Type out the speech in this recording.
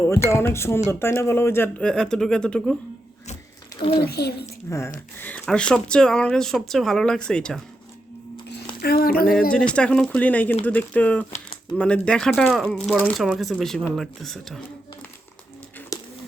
ওইটা অনেক সুন্দর, তাই না বলো? ওই যে এতটুকু এতটুকু। ওগুলো খেয়ে ফেলছি। হ্যাঁ, আর সবচেয়ে আমার কাছে সবচেয়ে ভালো লাগছে এটা। আমারও। মানে জিনিসটা এখনো খুলি নাই, কিন্তু দেখতে মানে দেখাটা বরঞ্চ আমার কাছে বেশি ভালো লাগতেছে এটা।